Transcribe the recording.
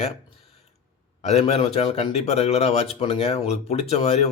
அதே மாதிரி நம்ம சேனல் கண்டிப்பாக ரெகுலராக வாட்ச் பண்ணுங்கள். உங்களுக்கு பிடிச்ச மாதிரி.